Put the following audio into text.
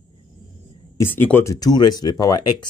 is equal to 2 raised to the power x.